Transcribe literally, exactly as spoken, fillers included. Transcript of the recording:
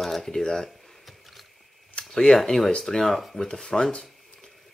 Glad I could do that. So yeah, anyways, starting off with the front.